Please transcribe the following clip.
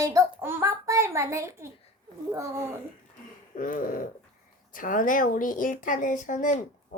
엄마 아빠만 할 수 있어. 전에 우리 1탄에서는.